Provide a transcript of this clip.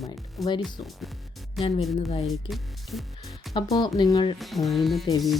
Very soon ഞാൻ വരുന്നതായിരിക്കും. അപ്പോൾ നിങ്ങൾ ഇന്നത്തെ വീഡിയോ.